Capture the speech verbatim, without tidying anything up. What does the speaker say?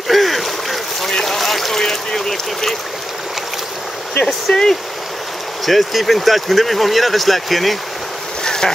Kom hier, ek kom hier na toe, bliksempies. Jessie! Just keep in touch. Moet nie vir hom enige slek gee nie.